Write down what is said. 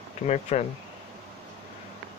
To my friend.